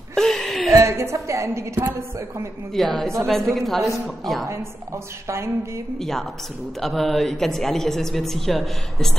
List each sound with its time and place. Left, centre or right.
0.1 s a sound: centre
0.7 s a woman's voice: right
2.7 s a woman's voice: centre
4.5 s a woman's voice: right
5.9 s a woman's voice: centre